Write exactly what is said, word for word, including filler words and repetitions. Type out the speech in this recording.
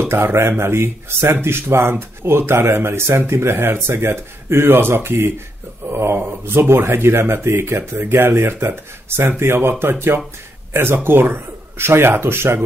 Oltárra emeli Szent Istvánt, oltárra emeli Szent Imre herceget, ő az, aki a Zoborhegyi remetéket, Gellértet szentté avattatja. Ez a kor sajátossága.